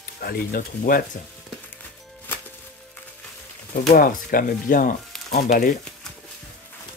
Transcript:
Allez, une autre boîte. On peut voir, c'est quand même bien emballé.